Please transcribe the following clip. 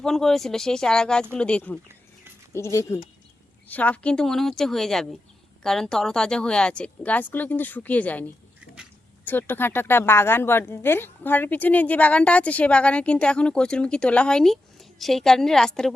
রোপণ করেছিল সেই চারা গাছগুলো দেখুন, এই যে দেখুন, সব কিন্তু মনে হচ্ছে হয়ে যাবে, কারণ তরতাজা হয়ে আছে, গাছগুলো কিন্তু শুকিয়ে যায়নি। ছোট্টখাট্ট একটা বাগান বড়দিদের ঘরের পিছনে যে বাগানটা আছে সেই বাগানে কিন্তু এখনও কচুরমুখী তোলা হয়নি, সেই কারণে রাস্তার উপর।